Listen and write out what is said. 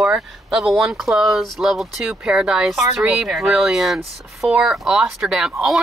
Level 1 closed, level 2 Paradise, Carnival 3 Paradise. Brilliance, 4 Oosterdam. I want